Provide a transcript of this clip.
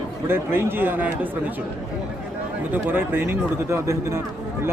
ഇവിടെ ട്രെയിൻ ചെയ്യാനായിട്ട് ശ്രമിച്ചു. എന്നിട്ട് കുറേ ട്രെയിനിങ് കൊടുത്തിട്ട് അദ്ദേഹത്തിന് എല്ലാ